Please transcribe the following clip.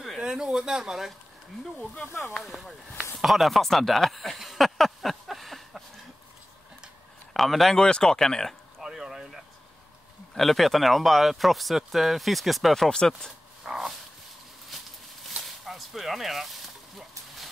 Den är något närmare. Något närmare är det faktiskt. Ja, den fastnade där. Ja, men den går ju att skaka ner. Ja, det gör den ju lätt. Eller peta ner dem. Bara proffset, fiskespöproffset. Ja. Han spöar ner den.